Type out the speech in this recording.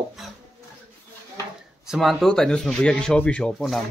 सामान तो होता नहीं उसमें भैया की शॉप ही शॉप हो नाम।